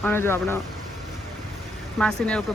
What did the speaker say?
અને જો આપણે માસીને.